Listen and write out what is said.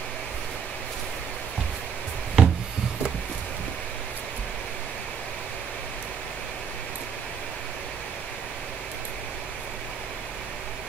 (no speech)